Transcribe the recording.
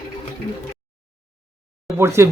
পড়ছে।